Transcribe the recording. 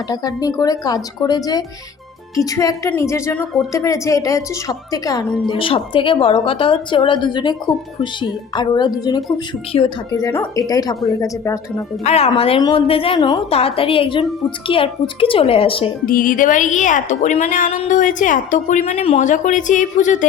খাটাখাটনি করে কাজ করে যে কিছু একটা নিজের জন্য করতে পেরেছে, এটা হচ্ছে সব থেকে আনন্দের। সব থেকে বড় কথা হচ্ছে ওরা দুজনে খুব খুশি আর ওরা দুজনে খুব সুখীও থাকে যেন, এটাই ঠাকুরের কাছে প্রার্থনা করি। আর আমাদের মধ্যে যেন তাড়াতাড়ি একজন পুচকি আর পুচকি চলে আসে। দিদিদের বাড়ি গিয়ে এত পরিমাণে আনন্দ হয়েছে, এত পরিমাণে মজা করেছি এই পুজোতে।